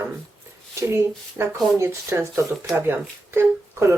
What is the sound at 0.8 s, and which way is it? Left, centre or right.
Speech, right.